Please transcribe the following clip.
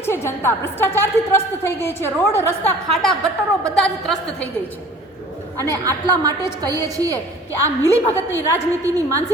છે જનતા, ભ્રષ્ટાચારથી ત્રસ્ત થઈ ગઈ છે, રોડ, રસ્તા, ખાડા, ગટરો બધાથી ત્રસ્ત થઈ ગઈ છે. અને આટલા માટે જ કહીએ છીએ કે આ મિલીભગતની રાજનીતિની માનસિક.